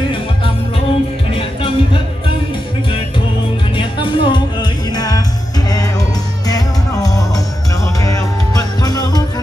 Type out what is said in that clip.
ว่าตำลงอันเนี้ยจำเถอะจำเกิดโกงอันเนี้ยตำลงเอ่ยนาแก้วแก้วนอนอแก้วเปิดทนอ